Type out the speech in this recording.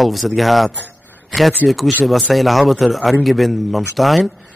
וואס האט געהאט, חציו קשור בסלע, האלב האט ער ארומגעבינדן ביים שטיין.